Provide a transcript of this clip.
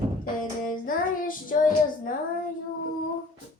Ти не знаєш, що я знаю.